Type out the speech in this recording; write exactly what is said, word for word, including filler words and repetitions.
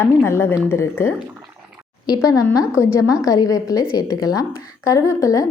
எல்லாமே நல்லா வெந்திருக்கு. இப்போ நம்ம கொஞ்சமாக கறிவேப்பிலை சேர்த்துக்கலாம். கருவேப்பிலை.